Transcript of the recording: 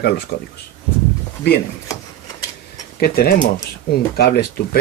Los códigos. Bien, ¿qué tenemos? Un cable estupendo.